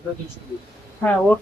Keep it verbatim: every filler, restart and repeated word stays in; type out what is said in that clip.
হ্যাঁ, ওর।